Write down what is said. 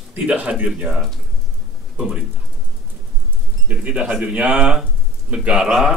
Tidak hadirnya pemerintah. Jadi tidak hadirnya negara.